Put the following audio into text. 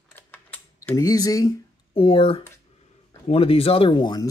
An easy or one of these other ones.